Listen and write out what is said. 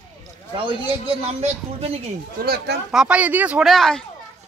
ওইদিকে গিয়ে নামবে, তুলবে নাকি? তোলো একটা। পাপা এদিকে সরে আয়।